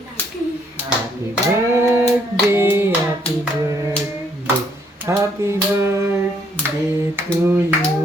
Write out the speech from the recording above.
Happy birthday, happy birthday, happy birthday to you.